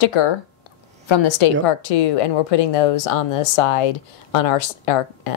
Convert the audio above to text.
Sticker from the state park too, and we're putting those on the side on our